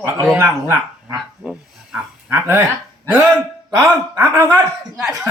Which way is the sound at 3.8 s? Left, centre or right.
Right.